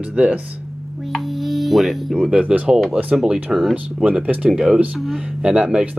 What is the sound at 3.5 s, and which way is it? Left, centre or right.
Speech, centre.